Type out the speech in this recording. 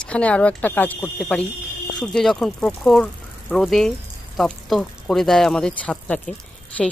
এখানে আরও একটা কাজ করতে পারি, সূর্য যখন প্রখর রোদে তপ্ত করে দেয় আমাদের ছাদটাকে, সেই